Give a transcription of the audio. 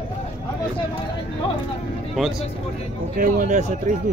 Quantos? Qualquer uma dessa é 3.200.